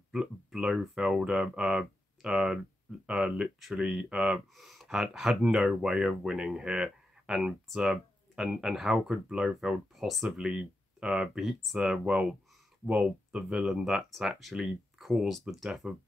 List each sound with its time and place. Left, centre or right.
0.6 s speech: centre
4.2 s speech: centre
10.0 s speech: centre
10.3 s speech: centre
13.6 s speech: centre